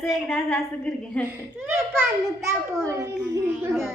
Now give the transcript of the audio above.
एकदा असं असं कर घे. मी पण तापवलं का नाही?